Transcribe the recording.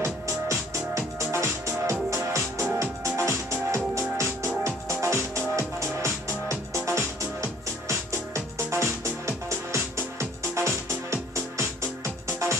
(no speech)